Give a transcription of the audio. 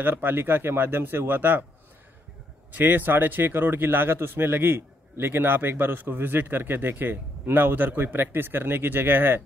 नगर पालिका के माध्यम से हुआ था। 6-6.5 करोड़ की लागत उसमें लगी, लेकिन आप एक बार उसको विजिट करके देखें, ना उधर कोई प्रैक्टिस करने की जगह है।